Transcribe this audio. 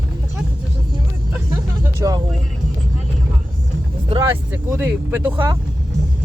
Хватит уже снимать. Чого? Здрасте, куди? В петуха?